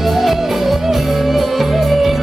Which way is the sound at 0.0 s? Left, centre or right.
Centre.